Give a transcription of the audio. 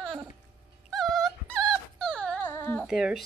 They're